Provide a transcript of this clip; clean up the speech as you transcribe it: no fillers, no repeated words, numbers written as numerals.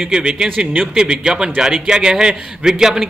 की वैकेंसी नियुक्ति विज्ञापन जारी किया गया है। विज्ञापन।